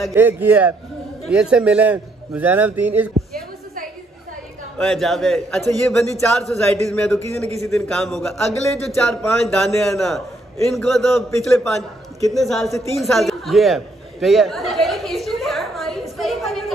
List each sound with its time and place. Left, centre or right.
0.0 s a man's voice: centre
4.7 s a man's voice: centre
12.9 s chatter: centre